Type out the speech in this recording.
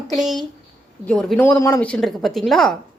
மக்களே, இங்கே ஒரு வினோதமான மிஷின் இருக்குது பார்த்தீங்களா?